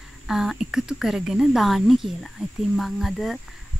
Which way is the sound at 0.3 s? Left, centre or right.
Centre.